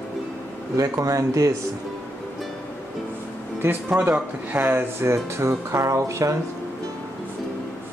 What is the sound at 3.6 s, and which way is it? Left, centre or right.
Speech, right.